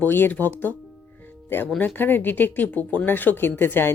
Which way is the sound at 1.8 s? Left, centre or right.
Left.